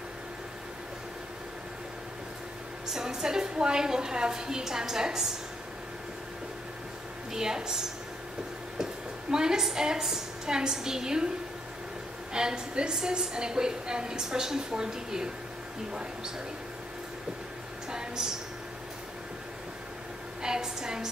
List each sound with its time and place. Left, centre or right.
2.9 s a woman's voice: centre
7.3 s a woman's voice: centre
9.3 s a woman's voice: centre
12.3 s a woman's voice: centre
17.9 s a sound: centre
20.4 s a sound: centre